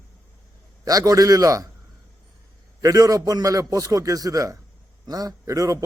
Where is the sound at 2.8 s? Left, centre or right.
Right.